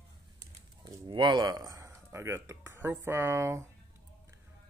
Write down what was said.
Voila, I got the profile.